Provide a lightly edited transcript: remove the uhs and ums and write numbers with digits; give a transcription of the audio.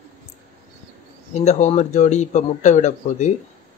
இந்த ஹோமர் ஜோடி இப்போ முட்டை விட போகுது.